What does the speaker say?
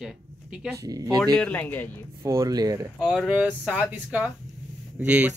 ठीक है, 4 लेयर लहंगा है ये, 4 लेयर है। और साथ इसका ये।